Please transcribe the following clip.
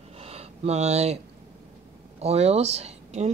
My oils in.